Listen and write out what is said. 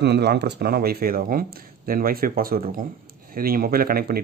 வந்து long press பண்ணால் wifi இதாகும். தென் வைஃபை பாஸ்வேர்டு இருக்கும். இது நீங்கள் மொபைலை கனெக்ட் பண்ணி.